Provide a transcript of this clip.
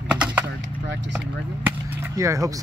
You start practicing regularly? Yeah, I hope so.